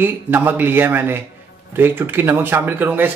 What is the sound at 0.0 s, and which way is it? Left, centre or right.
Speech, centre.